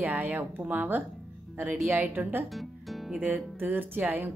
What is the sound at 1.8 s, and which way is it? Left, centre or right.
Speech, right.